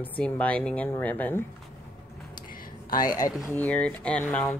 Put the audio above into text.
Seam binding and ribbon. I adhered and mounted.